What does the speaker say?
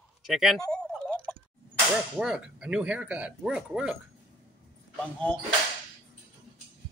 Chicken. Work, work, a new haircut. Work, work. Bang ho.